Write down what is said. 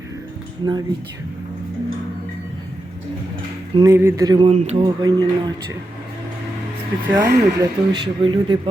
Навіть не відремонтовані, наче. Спеціально для того, щоб люди.